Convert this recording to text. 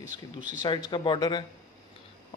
इसकी दूसरी साइड का बॉर्डर है।